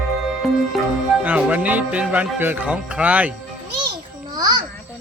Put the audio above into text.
อ้าววันนี้เป็นวันเกิดของใคร นี่ของน้อง